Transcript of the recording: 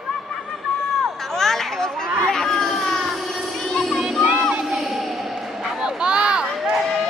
Tak walek wis. Apa-apa.